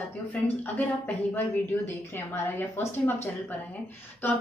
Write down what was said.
हूँ। फ्रेंड्स, अगर आप पहली बार वीडियो देख रहे हैं हमारा या फर्स्ट टाइम आप चैनल पर आए हैं तो आप